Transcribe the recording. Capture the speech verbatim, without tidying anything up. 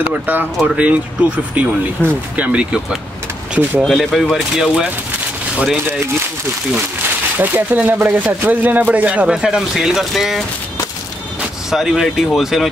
दुपट्टा और range two fifty only cambric के ऊपर। ठीक है। गले पे भी वर्क किया हुआ है और रेंज आएगी to fifty only. तो कैसे लेना पड़ेगा, सेट वाइज लेना पड़ेगा सारा? सेट हम सेल करते हैं, सारी वैरायटी होलसेल में।